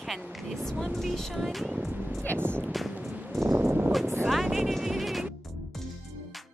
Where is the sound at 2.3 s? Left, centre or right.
Right.